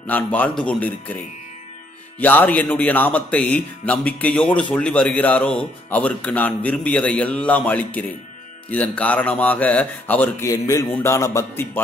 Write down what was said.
நான் வாழ்ந்து கொண்டிருக்கிறேன். யார் என்னுடைய நாமத்தை நம்பிக்கையோடு சொல்லி வருகிறாரோ அவருக்கு நான் விரும்பியதை எல்லாம் அளிக்கிறேன். இதன் காரணமாக அவருக்கு என்மேல் உண்டான பக்தி.